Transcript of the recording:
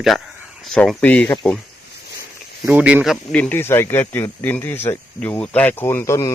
จะ2 ปีครับผม ดูดินครับดินที่ใส่เกลือจืดดินที่ใส่อยู่ใต้โคนต้น